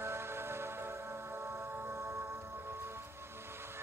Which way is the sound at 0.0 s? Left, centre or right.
Right.